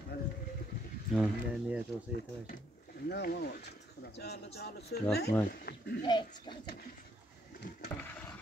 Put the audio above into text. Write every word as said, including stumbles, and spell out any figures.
Ha. Ne niyet olsa yeter. Rahmat.